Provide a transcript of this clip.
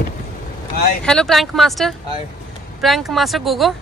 Hi. Hello prank master. Hi. Prank master Gogo.